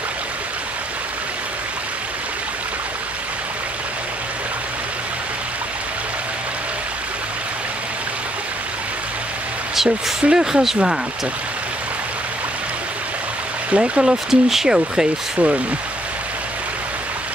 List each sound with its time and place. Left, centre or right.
10.2 s speech: centre
13.7 s speech: right
14.3 s speech: centre
15.3 s speech: right